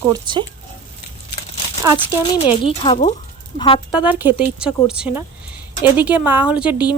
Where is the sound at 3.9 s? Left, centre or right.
Centre.